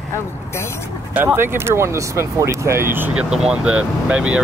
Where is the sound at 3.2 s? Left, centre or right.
Centre.